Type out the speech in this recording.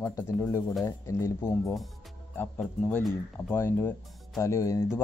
വട്ടത്തിന്റെ ഉള്ളിൽ കൂടെ എന്തെങ്കിലും പോകുമ്പോൾ അപ്പുറത്തുനിന്ന് വലിയും. അപ്പോൾ അതിന്റെ തല ഇത്.